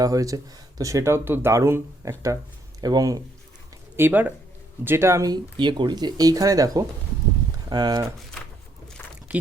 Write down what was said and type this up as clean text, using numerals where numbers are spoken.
হয়েছে, তো সেটাও তো দারুণ একটা। এবং এইবার যেটা আমি ইয়ে করি যে এইখানে দেখো কি।